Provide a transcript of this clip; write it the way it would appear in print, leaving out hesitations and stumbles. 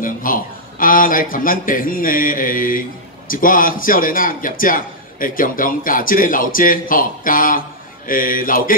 吼，啊来含咱地方的一寡少年仔业者，共同共这个老街吼，佮老街。